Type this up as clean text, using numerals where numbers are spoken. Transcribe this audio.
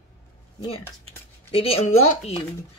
Yeah. They didn't want you.